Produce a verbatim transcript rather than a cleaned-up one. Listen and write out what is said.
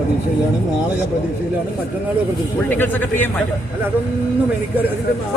പ്രതീക്ഷയിലാണ്, നാളെ ആ പ്രതീക്ഷയിലാണ്, മറ്റന്നാളും ആ പ്രതീക്ഷയിലാണ്. പൊളിറ്റിക്കൽ സെക്രട്ടറിയെ മാറ്റും. അല്ല, അതൊന്നും എനിക്കറിയാം. അതിന്റെ.